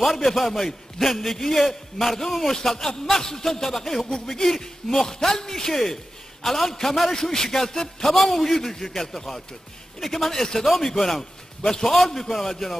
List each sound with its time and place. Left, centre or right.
0.0 s a man's voice: centre
7.2 s a man's voice: centre